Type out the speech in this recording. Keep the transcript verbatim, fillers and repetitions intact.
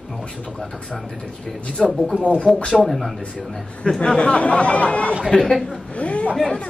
の人とかたくさん出てきて、実は僕もフォーク少年なんですよね。え？